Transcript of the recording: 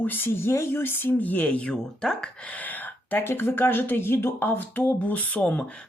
Усією сім'єю, так? Так як ви кажете, їду автобусом.